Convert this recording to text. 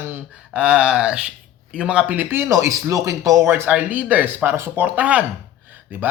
Yung mga Pilipino is looking towards our leaders para suportahan. 'Di ba?